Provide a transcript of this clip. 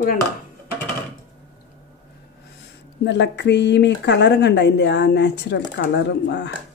കണ്ടോ, നല്ല ക്രീമി കളറും കണ്ടോ, അതിന്റെ ആ നാച്ചുറൽ കളറും.